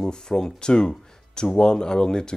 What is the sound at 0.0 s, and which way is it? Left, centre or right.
Speech, centre.